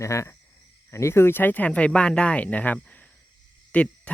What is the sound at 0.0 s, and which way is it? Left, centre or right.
Speech, left.